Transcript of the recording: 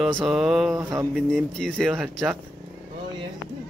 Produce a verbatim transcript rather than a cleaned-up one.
이어서 선비님 뛰세요 살짝. 어, 예.